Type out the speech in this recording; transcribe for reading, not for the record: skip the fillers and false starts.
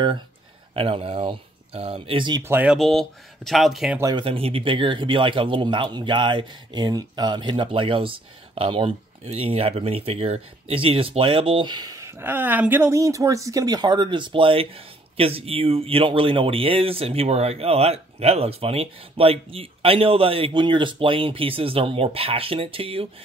I don't know. Is he playable? A child can play with him. He'd be bigger. He'd be like a little mountain guy in hidden up Legos or any type of minifigure. Is he displayable? I'm going to lean towards he's going to be harder to display because you don't really know what he is, and people are like, oh, that looks funny. Like, I know that like, when you're displaying pieces, they're more passionate to you.